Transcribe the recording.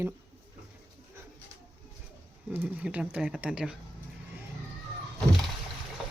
Drum ತೊಳ್ಯಾಕತ್ತಾನ ರೀ.